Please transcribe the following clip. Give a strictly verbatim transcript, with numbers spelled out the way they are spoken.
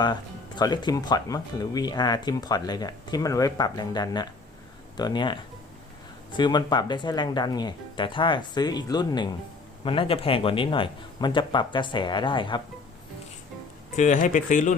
เขาเรียก trimpot มั้งหรือ VR trimpot อะไรเนี่ยที่มันไว้ปรับแรงดันนะ ตัวเนี้ย คือมันปรับได้แค่แรงดันไงแต่ถ้าซื้ออีกรุ่นหนึ่ง มันน่าจะแพงกว่านี้หน่อย มันจะปรับกระแสได้ครับ คือให้ไปซื้อรุ่น